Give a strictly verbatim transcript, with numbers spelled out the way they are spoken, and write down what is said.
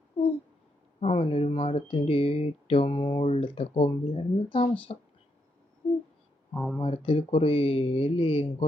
അവനൊരു മരത്തിന്റെ ഏറ്റവും മുകളിലത്തെ കൊമ്പിലായിരുന്നു താമസം. ആ മരത്തിൽ കുറേ ഇലയും.